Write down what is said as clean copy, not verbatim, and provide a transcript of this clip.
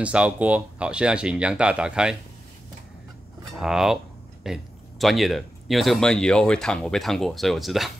烧锅。好，现在请杨大打开。好，专业的，因为这个焖以后会烫，我被烫过，所以我知道。